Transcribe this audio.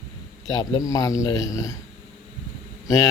จับแล้วมันเลยนะ เนี่ย